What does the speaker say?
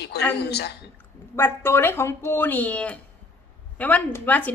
ข้อยลืมซะ บัดโตเลขของปู่นี่ แม่วันว่าสิ